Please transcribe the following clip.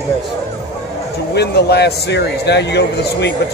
To win the last series, now you go for the sweep, but